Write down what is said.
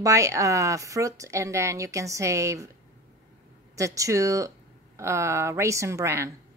Buy a fruit and then you can save the two Raisin Bran.